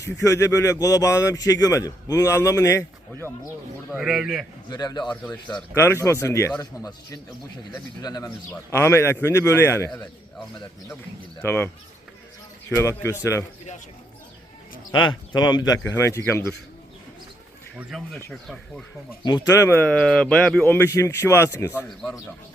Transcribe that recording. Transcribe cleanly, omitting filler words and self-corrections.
Hiçbir köyde böyle kola bağlanan bir şey görmedim. Bunun anlamı ne? Hocam bu burada Görevli. Görevli arkadaşlar. Karışmasın diye. Karışmaması için bu şekilde bir düzenlememiz var. Ahmetler Köyü'nde böyle yani. Evet. Ahmetler Köyü'nde bu şekilde. Tamam. Şöyle bak göstereyim. Ha tamam, bir dakika hemen çekeyim dur. Hocam da çek bak, boş olma. Muhtarım bayağı bir 15-20 kişi varsınız. Tabii var hocam.